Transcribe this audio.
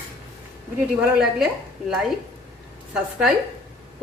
ভিডিওটি ভালো লাগলে লাইক, সাবস্ক্রাইব।